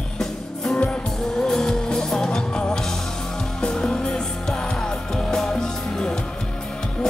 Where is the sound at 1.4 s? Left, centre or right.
Centre.